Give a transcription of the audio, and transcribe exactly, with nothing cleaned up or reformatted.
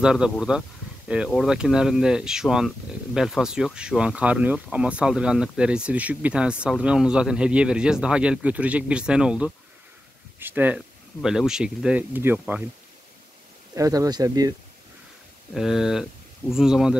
Da burada. E, oradakilerin de şu an Belfast yok. Şu an karniyol ama saldırganlık derecesi düşük. Bir tanesi saldırgan, onu zaten hediye vereceğiz. Daha gelip götürecek bir sene oldu. İşte böyle bu şekilde gidiyor bakayım. Evet arkadaşlar, bir e, uzun zamandır